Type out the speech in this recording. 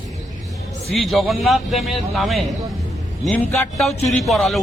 শ্রী জগন্নাথ দেবের নামে নিমকাঠটাও চুরি করালো।